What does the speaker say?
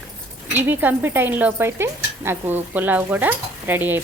ఇవి కంప్లీట్ అయిన లోపు అయితే నాకు పులావ్ కూడా రెడీ.